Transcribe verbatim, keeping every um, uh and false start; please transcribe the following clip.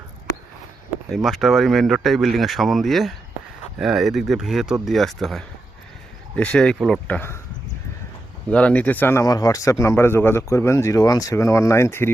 এই মাস্টারবাড়ি মেইন রোডটা এই বিল্ডিংয়ের সামন দিয়ে, হ্যাঁ, এদিক দিয়ে ভেতর দিয়ে আসতে হয়, এসে এই প্লটটা। যারা নিতে চান আমার হোয়াটসঅ্যাপ নাম্বারে যোগাযোগ করবেন, zero one seven one nine three.